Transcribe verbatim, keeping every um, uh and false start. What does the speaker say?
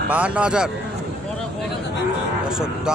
বাহান্ন হাজার। দর্শক।